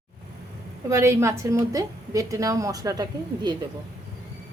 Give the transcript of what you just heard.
এবার এই মাছের মধ্যে বেটে নেওয়া মশলাটাকে দিয়ে দেব।